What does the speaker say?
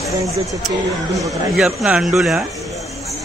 Friends, देख सकते हैं ये अंडुल बकरा। ये अपना अंडुल है।